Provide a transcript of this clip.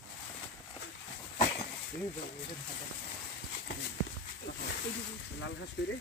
লাল ঘাস।